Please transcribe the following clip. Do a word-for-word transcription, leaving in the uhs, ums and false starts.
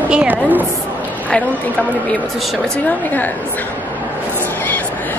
And I don't think I'm gonna be able to show it to y'all because